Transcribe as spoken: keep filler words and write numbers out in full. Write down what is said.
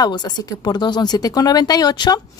Así que por dos son siete con noventa y ocho.